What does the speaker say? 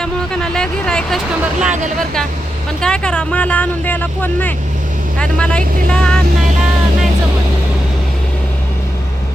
त्यामुळं का ना लय गिराईक कस्टमर लागेल बरं का. पण काय करा, मला आणून द्यायला कोण नाही, कारण मला एकटीला आणायला नाही जमत.